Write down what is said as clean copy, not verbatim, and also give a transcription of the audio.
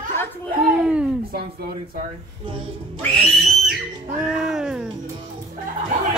Song's loading, sorry.